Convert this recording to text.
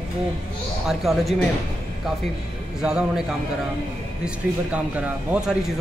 वो आर्कियोलॉजी में काफ़ी ज़्यादा उन्होंने काम करा, हिस्ट्री पर काम करा, बहुत सारी चीज़ों।